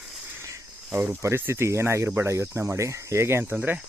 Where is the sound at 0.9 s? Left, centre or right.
Right.